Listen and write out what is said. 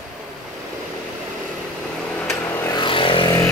(no speech)